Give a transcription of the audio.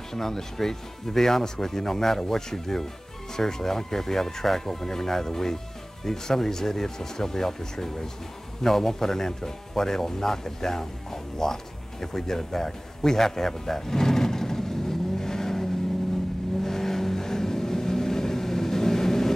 On the streets. To be honest with you, no matter what you do, seriously, I don't care if you have a track open every night of the week, some of these idiots will still be out there street racing. No, it won't put an end to it, but it'll knock it down a lot if we get it back. We have to have it back.